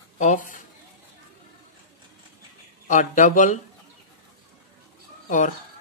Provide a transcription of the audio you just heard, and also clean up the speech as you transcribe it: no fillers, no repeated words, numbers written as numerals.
Of a double or